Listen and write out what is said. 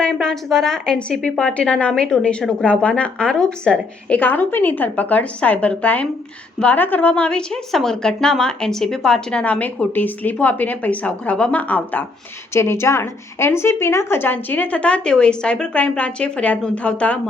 Crime branch દ્વારા NCP પાર્ટીના નામે ડોનેશન ઉઘરાવવાના આરોપસર એક આરોપીની ધરપકડ સાયબર ક્રાઇમ દ્વારા કરવામાં આવી છે. સમગ્ર ઘટનામાં એનસીપી પાર્ટીના નામે ખોટી સ્લીપો આપીને પૈસા ઉઘરાવવામાં આવતા, જેની જાણ એનસીપીના ખજાનચીને થતાં તેઓએ સાયબર ક્રાઇમ બ્રાન્ચે ફરિયાદ નોંધાવતા.